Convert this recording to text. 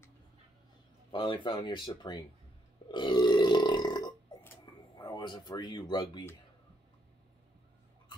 Finally found your Supreme. That wasn't for you, rugby.